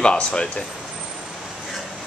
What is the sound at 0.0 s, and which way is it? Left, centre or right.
Speech, left.